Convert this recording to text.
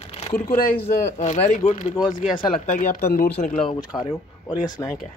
Kurkure is very good because ये ऐसा लगता है कि आप तंदूर से निकला हुआ कुछ खा रहे हो और ये स्नैक है।